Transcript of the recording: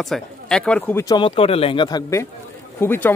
আছে, একেবারে খুবই চমৎকার একটা লেহেঙ্গা থাকবে, খুবই।